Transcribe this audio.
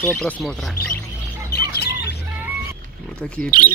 Просмотра. Вот такие.